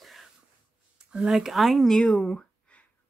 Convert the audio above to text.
Like, I knew